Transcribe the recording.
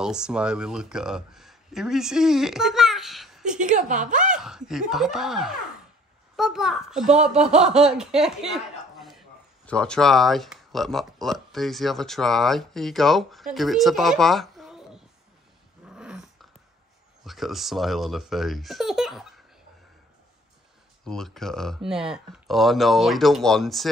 All smiley, look at her. Who is it? Baba. You got Baba? Hey, Baba. Baba. Baba. Okay. Do you want to try? Let Daisy have a try. Here you go. Give it to Baba. Look at the smile on her face. Look at her. Nah. Oh no, you don't want it.